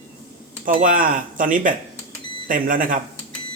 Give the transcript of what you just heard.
เพราะว่าตอนนี้แบตเต็มแล้วนะครับ